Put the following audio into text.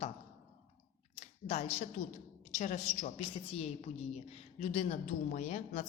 Так. Далі тут через що після цієї події людина думає над